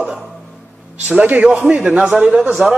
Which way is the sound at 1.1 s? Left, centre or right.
Right.